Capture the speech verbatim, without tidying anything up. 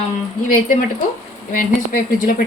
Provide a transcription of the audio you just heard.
ఇవైతే మటుకు వెంటనే ఫ్రిడ్జ్లో.